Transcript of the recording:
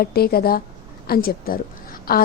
కదా అని చెప్తారు. ఆ.